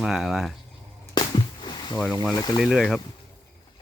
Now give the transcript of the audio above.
มา ลอยลงมาแล้วก็เรื่อยๆครับ